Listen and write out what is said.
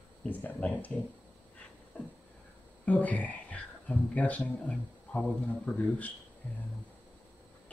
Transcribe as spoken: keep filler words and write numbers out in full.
He's got nineteen. Okay, I'm guessing I'm probably gonna produce and.